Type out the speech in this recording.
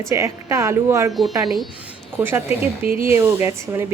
একটা আলু আর গোটা নেই, খোসার থেকে বেরিয়েও গেছে, মানে।